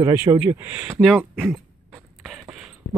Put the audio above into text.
That I showed you. Now,